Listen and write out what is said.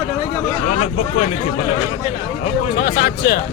લગભગ કોઈ નથી ભલે. 6-7 છે.